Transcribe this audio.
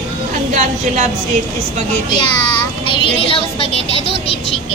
Hanggang she loves it spaghetti. Yeah, I really love spaghetti. I don't eat chicken.